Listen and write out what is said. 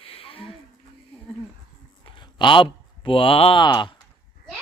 అబ్బా.